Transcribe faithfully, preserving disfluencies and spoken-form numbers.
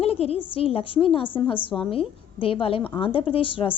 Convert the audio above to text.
మంగళగిరి శ్రీ లక్ష్మీ నరసింహస్వామి దేవాలయం ఆంధ్రప్రదేశ్ రాష్ట్రం.